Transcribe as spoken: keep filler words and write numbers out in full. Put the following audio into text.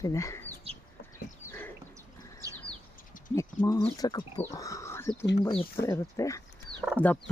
ಇದೆ. ನೆಕ್ ಮಾತ್ರ ಕಪ್ಪು, ಅದು ತುಂಬ ಎತ್ತರ ಇರುತ್ತೆ, ದಪ್ಪ.